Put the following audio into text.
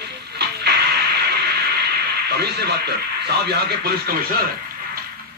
तमीज से बात कर, साहब यहाँ के पुलिस कमिश्नर हैं।